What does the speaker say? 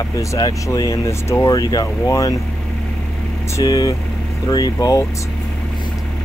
Is actually in this door. You got 1, 2, 3 bolts.